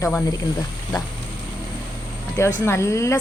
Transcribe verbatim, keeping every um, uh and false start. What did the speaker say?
വന്നിരിക്കുന്നത്. ഇതാ അത്യാവശ്യം നല്ല.